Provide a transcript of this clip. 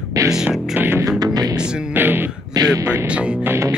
Wizardry, mixing up liberty.